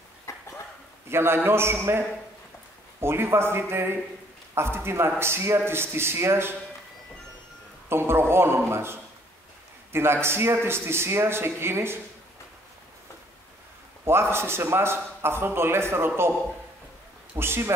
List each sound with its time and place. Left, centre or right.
0.3 s a sound: left
1.0 s a man's voice: right
7.9 s a man's voice: right
14.0 s a man's voice: right
17.4 s a man's voice: right